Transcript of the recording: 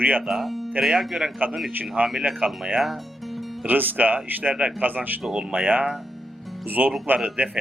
Rüyada tereyağı gören kadın için hamile kalmaya, rızka, işlerde kazançlı olmaya, zorlukları def.